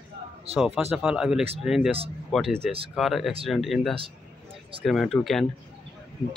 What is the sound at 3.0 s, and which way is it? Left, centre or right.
Speech, centre.